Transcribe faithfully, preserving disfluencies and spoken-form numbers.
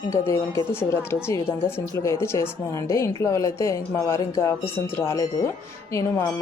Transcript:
ఇంకా దేవునికి అయితే శివరాత్రి రోజు ఈ విధంగా సింపుల్గా అయితే చేసుకున్నానండి. ఇంట్లో వాళ్ళైతే మా వారు ఇంకా ఆఫీస్ నుంచి రాలేదు. నేను మా అమ్మ.